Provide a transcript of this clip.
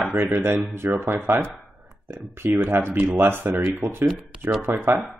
Greater than 0.5, then p would have to be less than or equal to 0.5.